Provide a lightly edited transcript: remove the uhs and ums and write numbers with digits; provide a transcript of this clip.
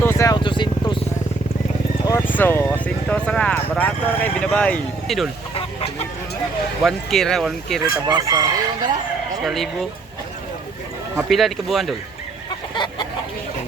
Sa 800. 800 ra. Barato ra kay binabay. Idol. 1K ra, 1K ra tabasa. Kalibo. Mapila di kabuan, dol?